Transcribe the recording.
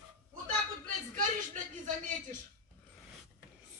Вот так вот, блядь, сгоришь, блядь, не заметишь.